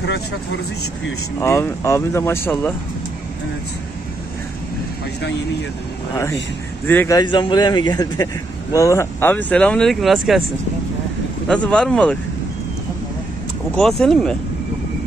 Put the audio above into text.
Kıraça tarzı çıkıyor şimdi. Abi de maşallah. Evet. Hacıdan yeni geldim. Ay, direkt hacıdan buraya mı geldi? Vallahi. Abi selamünaleyküm, rast gelsin. Nasıl, var mı balık? Bu kova senin mi?